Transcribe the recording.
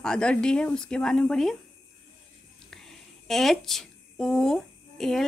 Other day है उसके बारे में पढ़िए। HOLIDAY।